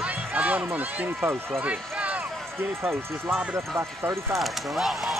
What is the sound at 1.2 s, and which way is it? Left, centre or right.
Speech, right.